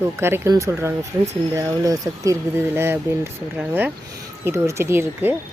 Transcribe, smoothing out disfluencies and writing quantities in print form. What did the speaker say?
கரைக்குன்னு சொல்கிறாங்க ஃப்ரெண்ட்ஸ். இந்த அவ்வளோ சக்தி இருக்குது இதில் அப்படின்னு சொல்கிறாங்க. இது ஒரு செடி இருக்குது.